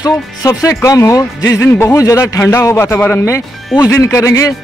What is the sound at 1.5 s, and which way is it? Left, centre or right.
A man's voice, left.